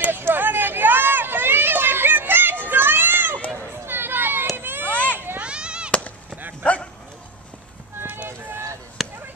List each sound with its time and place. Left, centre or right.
0.0 s a sound: right
3.5 s children playing: right
4.6 s baby cry: right
5.4 s chop: centre
5.9 s chop: left
6.6 s dog: left
9.0 s basketball bounce: centre